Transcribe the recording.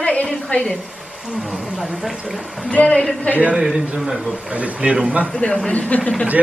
Aiden Khaire. जेरा Aiden Khaire. जेरा Aiden चाहिँ उनीहरूको अहिले प्ले रुममा।